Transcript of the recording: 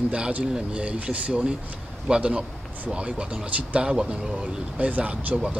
Indagini, le mie riflessioni guardano fuori, guardano la città, guardano il paesaggio, guardano